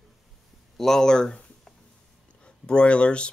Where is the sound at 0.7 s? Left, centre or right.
Centre.